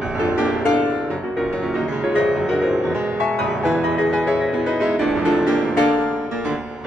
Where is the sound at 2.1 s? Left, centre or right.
Centre.